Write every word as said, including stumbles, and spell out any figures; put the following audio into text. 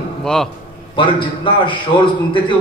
वाह। पर जितना शोर सुनते थे।